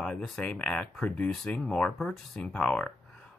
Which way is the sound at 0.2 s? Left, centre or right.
Centre.